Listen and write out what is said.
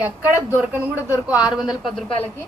ఎక్కడ దొరకను కూడా దొరకవు 610 రూపాయలకి.